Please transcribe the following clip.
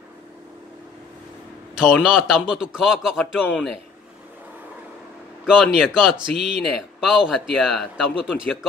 Thaum no tau npluaj tuaj khob koj qhov rooj ne, koj niam koj txiv ne paub hais tias tau npluaj tuaj nrhiav koj.